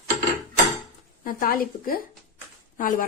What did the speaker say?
நான் தாளிப்புக்கு 4.